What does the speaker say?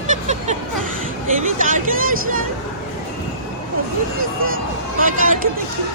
Evet arkadaşlar. Hazır mısın? Bak arkadaki.